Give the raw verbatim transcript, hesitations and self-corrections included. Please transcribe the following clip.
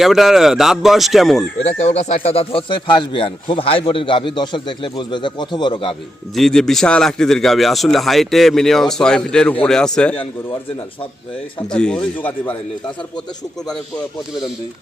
গাভিটার দাঁত বয়স কেমন? এটা কেবল কাছে একটা দাঁত হচ্ছে, ফার্স্ট বিয়ান, খুব হাই বডির গাভি। দর্শক দেখলে বুঝবে যে কত বড় গাভি। জি জি, বিশাল আকৃতির গাভি। আসলে হাইটে মিনিমাম ছয় ফিটের উপরে আছে। ইন্ডিয়ান গরু অরিজিনাল সব, এই সপ্তাহে গরুই জোগাতে পারেনি। তাছাড়া প্রত্যেক শুক্রবারে প- প্রতিবেদন দিই।